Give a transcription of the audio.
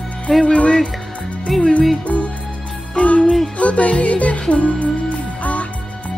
Hey, wee wee. Hey, wee wee. Hey, wee wee. Oh, baby.